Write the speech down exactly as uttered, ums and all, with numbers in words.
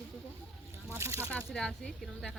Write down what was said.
মাথা ফাটা আসি আসি কিরম দেখা।